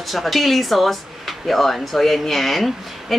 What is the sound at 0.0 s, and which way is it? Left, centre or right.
A woman's voice, centre.